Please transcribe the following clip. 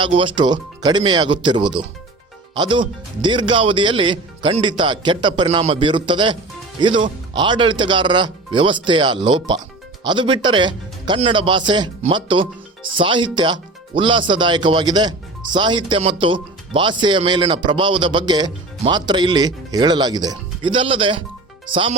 ಆಗುವಷ್ಟು ಕಡಿಮೆಯಾಗುತ್ತಿರುವುದು. ಅದು ದೀರ್ಘಾವಧಿಯಲ್ಲಿ ಖಂಡಿತ ಕೆಟ್ಟ ಪರಿಣಾಮ ಬೀರುತ್ತದೆ. ಇದು ಆಡಳಿತಗಾರರ ವ್ಯವಸ್ಥೆಯ ಲೋಪ. ಅದು ಬಿಟ್ಟರೆ ಕನ್ನಡ ಭಾಷೆ ಮತ್ತು ಸಾಹಿತ್ಯ ಉಲ್ಲಾಸದಾಯಕವಾಗಿದೆ. ಸಾಹಿತ್ಯ ಮತ್ತು ಭಾಷೆಯ ಮೇಲಿನ ಪ್ರಭಾವದ ಬಗ್ಗೆ ಮಾತ್ರ ಇಲ್ಲಿ ಹೇಳಲಾಗಿದೆ. ಇದಲ್ಲದೆ.